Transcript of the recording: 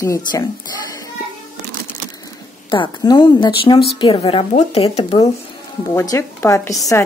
Извините. Так, ну, начнем с первой работы. Это был бодик. По описанию.